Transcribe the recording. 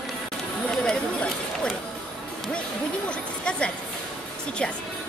Но вы вернула корень. Вы не можете сказать сейчас.